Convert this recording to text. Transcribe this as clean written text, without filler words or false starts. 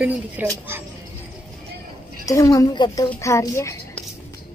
नहीं दिख रहा। तो मम्मी गद्दा उठा रही है।